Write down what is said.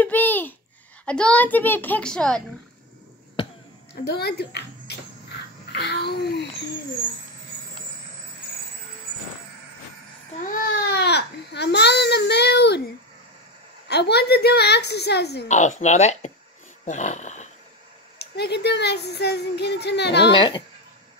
I don't like to be pictured. I don't like to. Ow. Stop. I'm not in the mood. I want to do exercising. Oh, smell that? I can do exercising. Can you turn that off?